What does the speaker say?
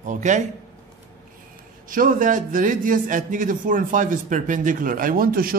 Okay? Show that the radius at negative 4 and 5 is perpendicular. I want to show.